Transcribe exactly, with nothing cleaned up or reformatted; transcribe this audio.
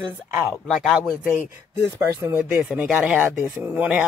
Out. Like I would date this person with this, and they gotta have this, and we wanna have.